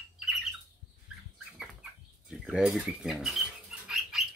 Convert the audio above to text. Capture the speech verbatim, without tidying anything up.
De Greg Pequeno.